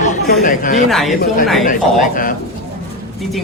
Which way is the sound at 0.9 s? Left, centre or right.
Centre.